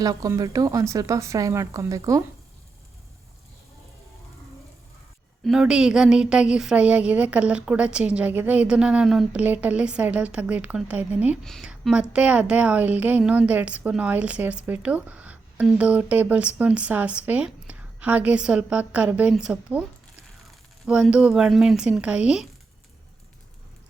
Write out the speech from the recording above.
ಹಾಕ್ಕೊಂಬಿಟ್ಟು ಒಂದು ಸ್ವಲ್ಪ ಫ್ರೈ ಮಾಡ್ಕೊಬೇಕು. ನೋಡಿ, ಈಗ ನೀಟಾಗಿ ಫ್ರೈ ಆಗಿದೆ, ಕಲರ್ ಕೂಡ ಚೇಂಜ್ ಆಗಿದೆ. ಇದನ್ನು ನಾನು ಒಂದು ಪ್ಲೇಟಲ್ಲಿ ಸೈಡಲ್ಲಿ ತೆಗೆದಿಟ್ಕೊತಾ ಇದ್ದೀನಿ. ಮತ್ತು ಅದೇ ಆಯಿಲ್ಗೆ ಇನ್ನೊಂದು 2 ಸ್ಪೂನ್ ಆಯಿಲ್ ಸೇರಿಸ್ಬಿಟ್ಟು 1 ಟೇಬಲ್ ಸ್ಪೂನ್ ಸಾಸಿವೆ, ಹಾಗೆ ಸ್ವಲ್ಪ ಕರ್ಬೇವಿನ ಸೊಪ್ಪು, ಒಂದು ಒಣಮೆಣ್ಸಿನ್ಕಾಯಿ.